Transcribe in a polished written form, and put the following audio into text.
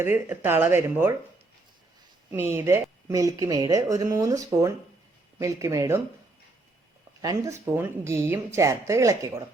തള വരുമ്പോൾ മീതെ മിൽക്ക് മെയ്ഡ് ഒരു 3 സ്പൂൺ മിൽക്ക് മെയ്ഡും 2 സ്പൂൺ ഗീയും ചേർത്ത് ഇളക്കി കൊടുക്കാം.